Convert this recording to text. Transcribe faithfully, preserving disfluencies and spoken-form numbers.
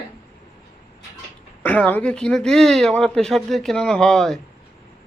আমি কি কিনে দিই? আমার প্রেশার দিয়ে কেনানো হয়।